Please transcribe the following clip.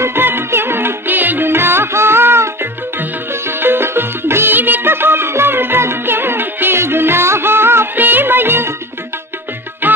సత్యం చేయునాహా, జీవిత స్వప్నం సత్యం చేయునాహా ప్రేమయే.